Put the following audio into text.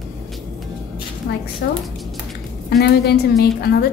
Like so. And then we're going to make another